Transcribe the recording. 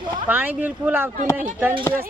પાણી બિલકુલ આવતું નહીં, 3 દિવસ.